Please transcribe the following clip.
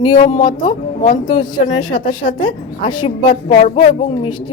নিয়ম মতো মন্ত্র উচ্চারণের সাথে সাথে আশীর্বাদ পর্ব এবং মিষ্টি।